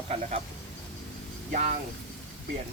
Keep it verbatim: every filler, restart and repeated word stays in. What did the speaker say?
กันนะครับ ยางเปลี่ยน